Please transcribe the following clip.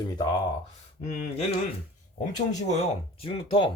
입니다. 얘는 엄청 쉬워요. 지금부터.